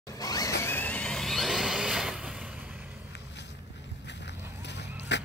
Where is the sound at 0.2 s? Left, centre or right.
Left.